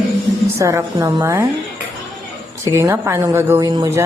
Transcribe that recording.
Sarap naman. Sige nga, paano gagawin mo dyan?